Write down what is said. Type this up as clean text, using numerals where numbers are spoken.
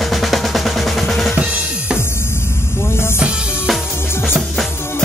我要。